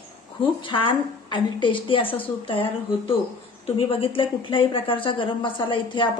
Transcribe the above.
खूप छान आणि टेस्टी असा सूप तयार होतो. तुम्ही बघितलं, कुठल्याही प्रकारचा गरम मसाला इथे आपण.